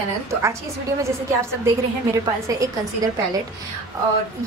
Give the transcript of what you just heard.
Channel. तो आज की इस वीडियो में जैसे कि आप सब देख रहे हैं, मेरे पास है एक कंसीलर पैलेट और।